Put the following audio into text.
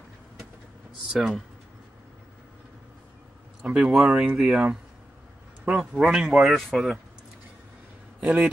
So I've been wiring the running wires for the LED.